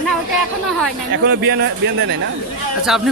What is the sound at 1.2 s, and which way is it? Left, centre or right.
Speech, right.